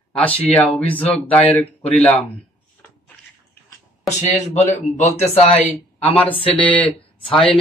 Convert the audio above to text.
আসিয়া অভিযোগ দায়ের করিলাম। শেষ বলতে চাই, আমার ছেলে সায়েম।